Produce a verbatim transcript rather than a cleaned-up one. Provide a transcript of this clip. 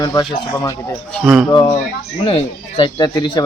পাশে সুপার মার্কেটে। হুম। তো মানে চারটা তিরিশে।